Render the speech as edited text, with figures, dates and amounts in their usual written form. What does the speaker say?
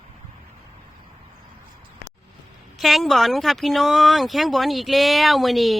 แข่งบอลค่ะพี่น้อง แข่งบอลอีกแล้วมื้อนี้